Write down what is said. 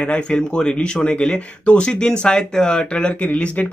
रहा है फिल्म को रिलीज होने के लिए, तो उसी दिन शायद ट्रेलर की रिलीज डेट।